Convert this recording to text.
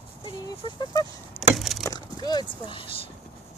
Ready, splash, splash, splash. Good splash.